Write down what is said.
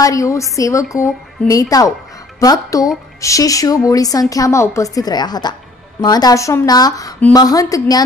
સેવકો, નેતાઓ, ભક્તો, શિષ્યો બહોળી સંખ્યામાં ઉપસ્થિત રહ્યા હતા. મહંત આશ્રમના મહંત જ્ઞાન.